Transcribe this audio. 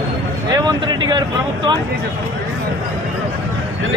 రేవంత్ రెడ్డి గారి ప్రభుత్వం.